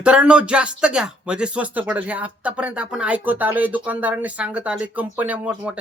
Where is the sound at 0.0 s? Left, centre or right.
Centre.